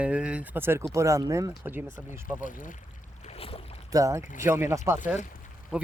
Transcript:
Spacerku porannym. Chodzimy sobie już po wodzie. Tak, wziął mnie na spacer.